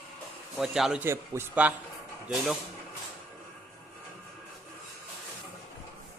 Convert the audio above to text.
ચાલુ છે પુષ્પા, જોઈ લો.